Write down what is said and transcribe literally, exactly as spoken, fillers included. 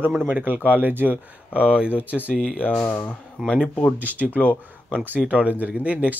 Government medical college ఇది వచ్చేసి మణిపూర్ డిస్టిక్లో మనకు సీట్ రావడం జరిగింది. నెక్స్ట్.